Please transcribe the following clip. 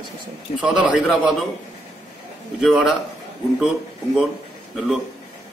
సోదాలు హైదరాబాదు, విజయవాడ, గుంటూరు, ఒంగోలు, నెల్లూరు.